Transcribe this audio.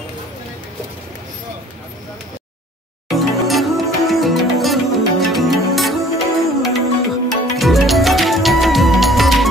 (no speech)